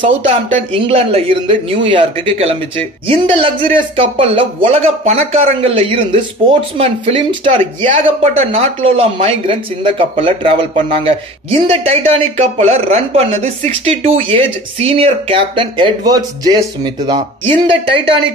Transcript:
South ஆம்டன் இங்கிலாந்துல இருந்து நியூயார்க்குக்கு கிளம்பிச்சு. இந்த லக்ஸரியஸ் கப்பல்ல உலக பணக்காரங்கள்ல இருந்து sportsman, film star, ஏகப்பட்ட நாட்டுல உள்ள மைக்ரன்ட்ஸ் இந்த கப்பல்ல டிராவல் பண்ணாங்க. இந்த டைட்டானிக் கப்பலை ரன் பண்ணது 62 age senior captain Edwards J Smith தான். இந்த டைட்டானிக்